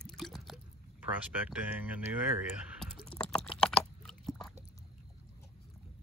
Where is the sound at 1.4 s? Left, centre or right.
Centre.